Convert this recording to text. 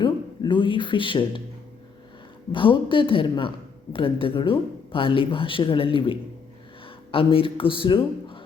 Louis Fisher. ಬೌದ್ಧ ಧರ್ಮ ಗ್ರಂಥಗಳು ಪಾಲಿ ಭಾಷೆಗಳಲ್ಲಿವೆ. ಅಮೀರ್ ಖುಸ್ರು.